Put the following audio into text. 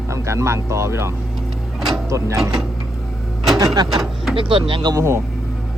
ทำการมั่งต่อพี่น้อง ต้นยัง เรียกต้นยังกับโมโห